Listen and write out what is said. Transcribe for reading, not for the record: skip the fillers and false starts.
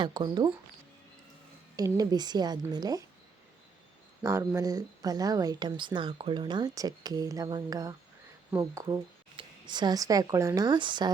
ಹಾಕ್ಕೊಂಡು ಎಣ್ಣೆ ಬಿಸಿ ಆದಮೇಲೆ ನಾರ್ಮಲ್ ಪಲಾವ್ ಐಟಮ್ಸ್ನ ಹಾಕ್ಕೊಳ್ಳೋಣ. ಚಕ್ಕೆ, ಲವಂಗ, ಮೊಗ್ಗು, ಸಾಸಿವೆ ಹಾಕ್ಕೊಳ್ಳೋಣ.